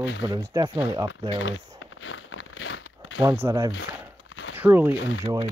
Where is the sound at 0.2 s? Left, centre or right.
Centre.